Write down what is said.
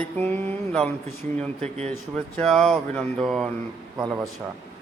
আলাইকুম, লালন fishing zone থেকে শুভেচ্ছা, অভিনন্দন, ভালোবাসা।